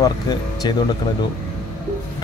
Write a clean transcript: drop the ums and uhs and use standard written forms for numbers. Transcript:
Work ചെയ്തുകൊണ്ടിരിക്കുന്നൊരു.